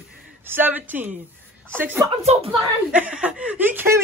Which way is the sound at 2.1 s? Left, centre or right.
Centre.